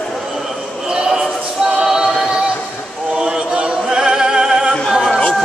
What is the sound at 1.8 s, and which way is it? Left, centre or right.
Choir, centre.